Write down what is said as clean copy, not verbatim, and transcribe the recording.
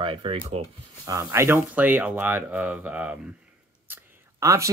Right, very cool. I don't play a lot of option.